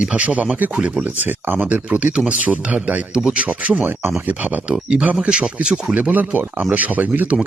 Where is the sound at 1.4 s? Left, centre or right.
Right.